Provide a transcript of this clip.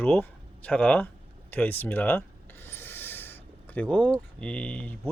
차가 되어 있습니다. 그리고 이